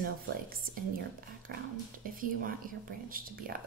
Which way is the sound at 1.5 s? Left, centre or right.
Right.